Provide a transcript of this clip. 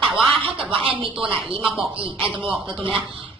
แต่ว่าถ้าเกิดว่าแอนมีตัวไหนมาบอกอีกแอนจะมาบอกแต่ตัวเนี้ย